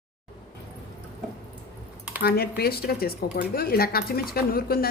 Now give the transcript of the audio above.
Onion పేస్ట్గా చేసుకోకూడదు, ఇలా కచ్చిమిచ్చిగా నూరుకుందని.